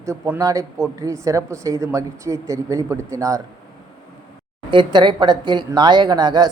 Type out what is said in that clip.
பொன்னாடை போற்றி சிறப்பு செய்து மகிழ்ச்சியை வெளிப்படுத்தினார். இத்திரைப்படத்தில் நாயகனாக.